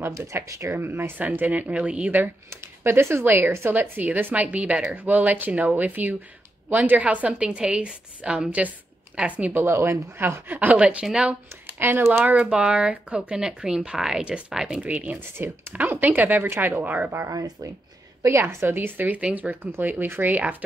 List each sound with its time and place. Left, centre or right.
0.1 s speech: right
0.7 s speech: right
1.1 s speech: right
2.5 s speech: right
3.8 s a woman's voice: right; by 8.5 s centre
8.5 s a woman's voice: right
9.5 s speech: right
10.8 s a woman's voice: right
11.8 s speech: right
12.3 s a woman's voice: right
14.8 s speech: right
15.4 s speech: right
15.7 s speech: right
18.5 s speech: right